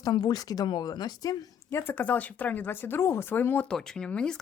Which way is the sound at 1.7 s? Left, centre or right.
Left.